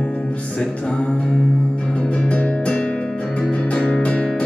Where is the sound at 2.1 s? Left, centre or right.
Left.